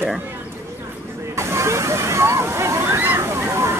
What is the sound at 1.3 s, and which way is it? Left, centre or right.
Slosh, right.